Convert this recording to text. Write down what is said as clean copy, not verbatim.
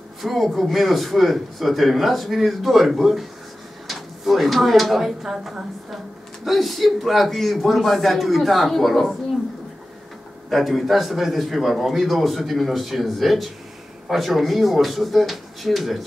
F cu minus F s-o terminat și vine 2 ori B. 2 B Hai, am egal. Uitat asta. Dar e simplu, dacă e vorba de a te uita acolo. Simplu. De a te uita să vezi despre vorba. 1200 minus 50 face 1150.